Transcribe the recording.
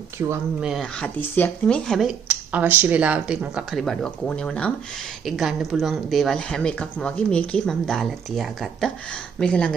කිව්වම හදිසියක් නෙමෙයි. හැබැයි අවශ්‍ය වෙලාවට මොකක් හරි බඩුවක් ඕනේ වුණාම ඒක ගන්න පුළුවන් දේවල් හැම එකක්ම වගේ මේකේ මම දාලා තියාගත්තා. මේක ළඟ.